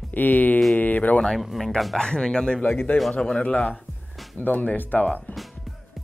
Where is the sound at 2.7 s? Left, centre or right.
Left.